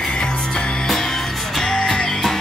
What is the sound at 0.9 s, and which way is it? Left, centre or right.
Music, centre.